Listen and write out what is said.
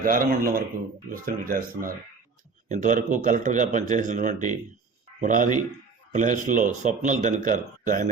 గార మండలం వరకు విస్తరింపజేస్తున్నారు. ఇంతవరకు కలెక్టర్గా పనిచేసినటువంటి మురారి ప్లేస్లో స్వప్నిల్ దినకర్ ఆయన.